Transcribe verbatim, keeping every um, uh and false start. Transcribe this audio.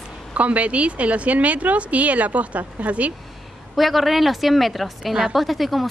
Competís en los cien metros y en la posta, ¿es así? Voy a correr en los cien metros. En ah. la posta estoy como